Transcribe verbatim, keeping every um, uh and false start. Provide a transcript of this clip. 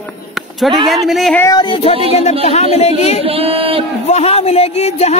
छोटी गेंद मिली है और ये छोटी गेंद अब कहाँ मिलेगी? वहां मिलेगी जहां।